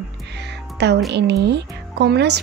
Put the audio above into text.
Tahun ini, Komnas